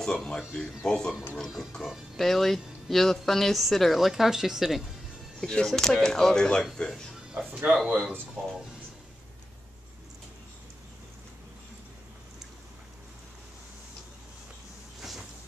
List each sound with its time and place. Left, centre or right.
0.0 s speech: centre
5.4 s speech: centre
7.6 s speech: centre
15.0 s vehicle: centre